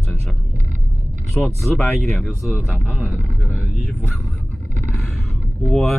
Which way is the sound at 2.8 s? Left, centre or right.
Centre.